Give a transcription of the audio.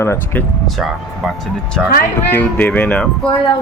আজকে চা, বাচ্চাদের চা কিন্তু কেউ দেবে না।